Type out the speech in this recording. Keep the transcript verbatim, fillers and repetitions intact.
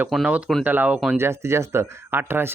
एकोणनव्वद क्विंटल आवक होऊन जास्तीत जास्त अठराशे.